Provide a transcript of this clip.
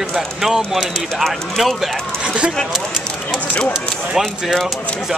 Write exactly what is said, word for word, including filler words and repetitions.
That no one wanted me to. I know that. You know this. One zero. He's up.